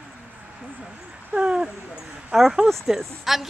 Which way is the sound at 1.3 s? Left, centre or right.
Right.